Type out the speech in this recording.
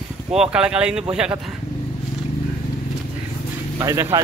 କୋ ଅକାଳେ କାଳେ ଏମିତି ବହିବା କଥା। ଭାଇ ଦେଖ।